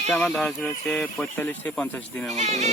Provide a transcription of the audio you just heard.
এটা আমার ধরা ছিল হচ্ছে 45 থেকে 50 দিনের মধ্যে।